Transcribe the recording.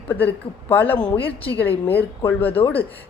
பல முயற்சிகளை மேற்கொள்வதோடு.